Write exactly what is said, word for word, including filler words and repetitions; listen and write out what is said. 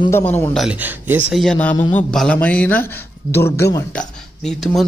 మనం ఉండాలి. యేసయ్య నామము బలమైన దుర్గం అంట. నీతిమంతులు.